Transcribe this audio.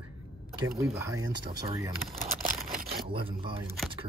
Can't believe the high-end stuff's already on 11 volumes. It's crazy.